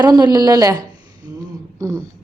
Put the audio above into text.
വേറെ ഒന്നുമില്ലല്ലോ അല്ലേ?